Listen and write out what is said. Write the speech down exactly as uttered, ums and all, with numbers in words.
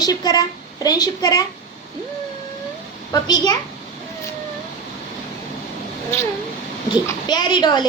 Friendship करा, friendship करा. पप्पी घ्या. घे, प्यारी डॉल.